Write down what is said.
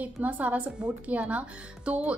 इतना सारा सपोर्ट किया ना, तो।